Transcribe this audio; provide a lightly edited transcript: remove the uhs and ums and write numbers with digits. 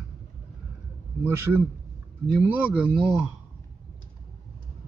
Машин немного, но.